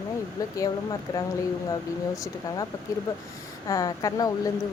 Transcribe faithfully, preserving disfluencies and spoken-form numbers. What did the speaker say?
இவ்வளோ கேவலமாக இருக்கிறாங்களே இவங்க அப்படின்னு யோசிச்சுட்டு இருக்காங்க. அப்போ கிருப கர்ணா உள்ளேருந்து.